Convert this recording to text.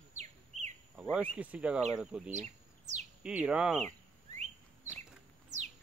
Agora eu esqueci da galera todinha. Irã.